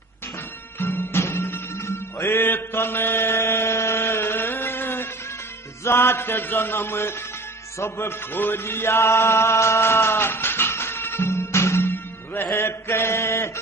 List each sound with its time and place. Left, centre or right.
0.7 s music: left
8.3 s music: left